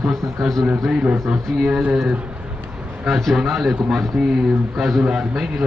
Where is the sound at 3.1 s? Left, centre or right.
Centre.